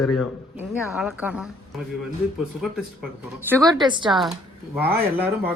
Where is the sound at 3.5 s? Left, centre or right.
Centre.